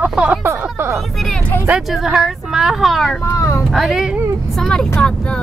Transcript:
And some of the things they didn't taste That just hurts my heart. Mom, I didn't. Somebody thought the.